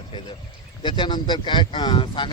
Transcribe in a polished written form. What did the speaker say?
त्याच्यानंतर काय सांगा.